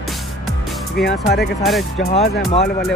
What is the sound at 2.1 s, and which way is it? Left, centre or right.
Speech, centre.